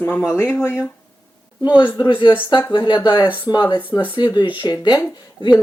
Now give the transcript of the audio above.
Мамалигою. Ну ось, друзі, ось так виглядає смалець на слідуючий день. Він